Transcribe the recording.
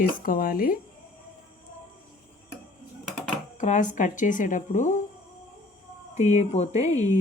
చేసుకోవాలి. Cross cut చేసేటప్పుడు తీయకపోతే ఈ